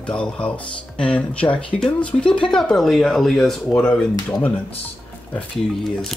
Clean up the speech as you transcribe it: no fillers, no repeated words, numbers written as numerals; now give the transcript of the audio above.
Dahlhaus and Jack Higgins. We did pick up Aaliyah's auto in Dominance a few years.